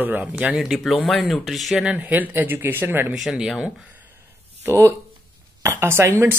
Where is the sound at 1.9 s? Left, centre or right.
Centre.